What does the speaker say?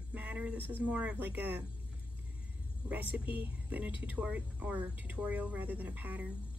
matter. This is more of like a recipe than a tutorial rather than a pattern.